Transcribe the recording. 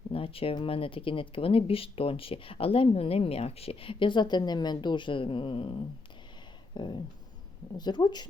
Наче в мене такі нитки, вони більш тонші, але вони м'якші. В'язати ними дуже зручно.